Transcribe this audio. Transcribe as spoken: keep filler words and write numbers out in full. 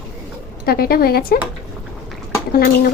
তরকারিটা হয়ে গেছে, এখন নামিয়ে নেবো।